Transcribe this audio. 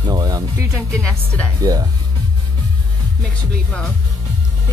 No, I am. Were you drinking yesterday? Yeah. Makes you bleed more.